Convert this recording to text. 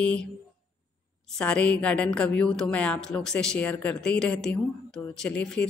सारे गार्डन का व्यू तो मैं आप लोग से शेयर करते ही रहती हूँ। तो चलिए फिर।